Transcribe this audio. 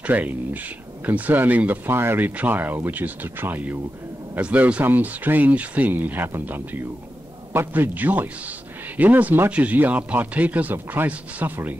Strange, concerning the fiery trial which is to try you, as though some strange thing happened unto you. But rejoice, inasmuch as ye are partakers of Christ's suffering.